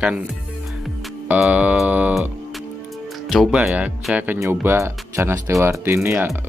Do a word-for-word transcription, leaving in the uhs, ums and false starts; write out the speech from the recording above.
Akan uh, coba ya, saya akan nyoba Channa stewarti ini ya.